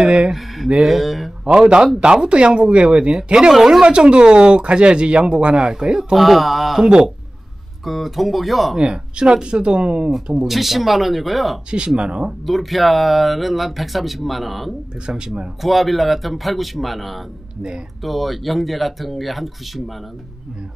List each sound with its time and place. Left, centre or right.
0.0 s speech: right
0.8 s speech: centre
1.4 s speech: right
6.1 s speech: centre
6.8 s speech: centre
7.8 s speech: centre
8.7 s speech: right
10.3 s speech: centre
11.7 s speech: right
12.4 s speech: centre
15.0 s speech: centre
15.6 s speech: centre